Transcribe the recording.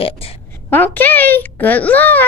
Okay, good luck.